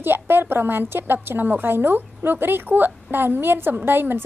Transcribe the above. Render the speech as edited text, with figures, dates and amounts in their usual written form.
យៈពេលប្រមាណជិត10ឆ្នាំមកហើយនោះ លោករីគួកដែលមានសម្ដីមិន